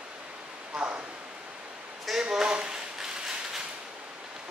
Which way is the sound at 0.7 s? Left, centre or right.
Right.